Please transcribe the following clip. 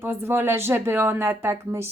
Pozwolę, żeby ona tak myślała.